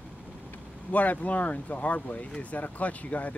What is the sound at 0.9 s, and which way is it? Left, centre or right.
Speech, left.